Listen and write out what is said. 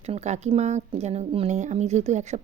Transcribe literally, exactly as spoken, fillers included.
কাকিমা যেন মানে আমি যেহেতু এক সপ্তাহ।